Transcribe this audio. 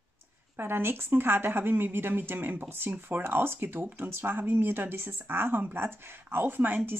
Bei der nächsten Karte habe ich mich wieder mit dem Embossing voll ausgetobt und zwar habe ich mir da dieses Ahornblatt auf mein